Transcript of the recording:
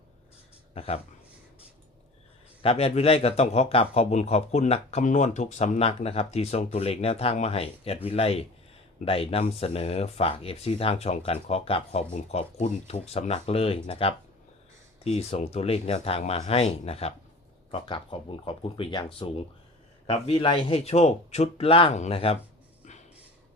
นะครับ ครับแอดวิไลก็ต้องขอกราบขอบบุญขอบคุณนักคำนวณทุกสำนักนะครับ ที่ส่งตัวเลขแนวทางมาให้แอดวิไล ได้นำเสนอฝาก FC ทางช่องกันขอกราบขอบบุญขอบคุณทุกสำนักเลยนะครับ ที่ส่งตัวเลขแนวทางมาให้นะครับ ก็กราบขอบบุญขอบคุณเป็นอย่างสูง ครับวิไลให้โชคชุดล่างนะครับ